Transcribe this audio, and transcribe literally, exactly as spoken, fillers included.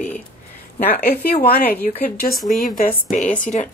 Now, if you wanted, you could just leave this base. You don't.